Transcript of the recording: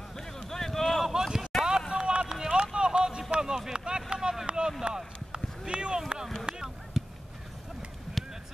Do niego, do niego! Chodzi bardzo ładnie, o to chodzi, panowie, tak to ma wyglądać. Piłą gramy, piłą.